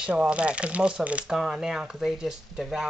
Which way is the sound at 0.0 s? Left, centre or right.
Centre.